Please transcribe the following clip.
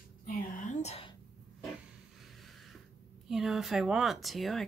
And, you know, if I want to, I